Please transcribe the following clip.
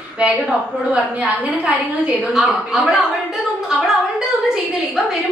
വേഗം ഡോക്ടറോട് പറഞ്ഞ് അങ്ങനെ കാര്യങ്ങൾ ചെയ്തോണ്ടിരിക്കും. അവൾ അവളുടേതൊന്നും ചെയ്തില്ല. ഇവൻ വരും.